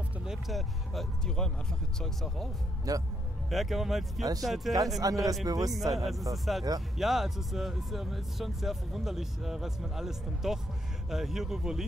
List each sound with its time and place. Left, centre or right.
0.2 s speech: centre
2.9 s a man's voice: right
3.4 s speech: centre
4.2 s a man's voice: right
5.8 s speech: centre